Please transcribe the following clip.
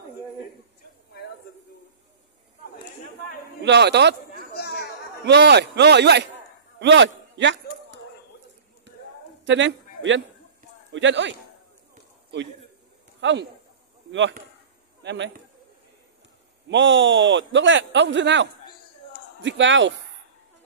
Đúng rồi, tốt. Đúng rồi, như vậy. Đúng rồi, nhắc. Chân em, ổi chân. Ổi chân, ôi. Ôi. Không. Rồi. Em này. Một, bước lên, ông thế nào? Dịch vào.